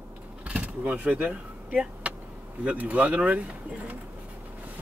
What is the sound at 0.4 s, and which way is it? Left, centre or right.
Vehicle, right.